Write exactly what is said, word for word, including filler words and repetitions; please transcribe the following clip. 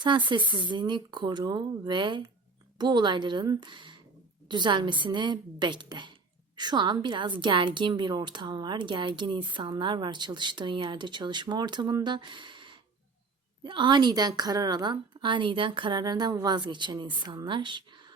Sen sessizliğini koru ve bu olayların düzelmesini bekle. Şu an biraz gergin bir ortam var. Gergin insanlar var çalıştığın yerde, çalışma ortamında. Aniden karar alan, aniden kararlarından vazgeçen insanlar.